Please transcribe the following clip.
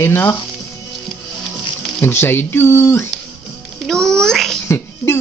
Nog. En toen zei je doeg. Doeg. Doeg.